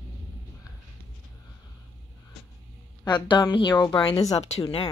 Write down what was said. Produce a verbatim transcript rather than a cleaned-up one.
That dumb Herobrine is up to now.